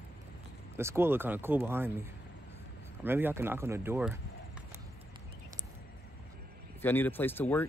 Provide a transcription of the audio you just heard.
The school look kind of cool behind me. Or maybe I can knock on the door. If y'all need a place to work,